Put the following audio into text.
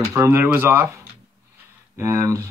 Confirm that it was off, and